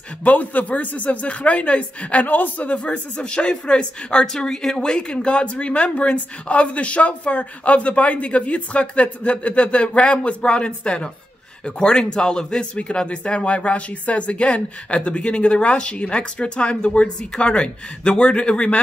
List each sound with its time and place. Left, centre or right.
0.2 s speech: left
2.2 s a man's voice: left
2.9 s speech: left